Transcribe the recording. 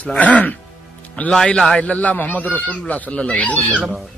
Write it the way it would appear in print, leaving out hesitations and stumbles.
ला इलाहा इल्लल्लाह मोहम्मद रसूलुल्लाह सल्लल्लाहु अलैहि वसल्लम।